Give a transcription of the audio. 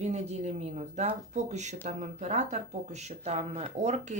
2 неділі мінус. Да? Поки що там імператор, поки що там орки.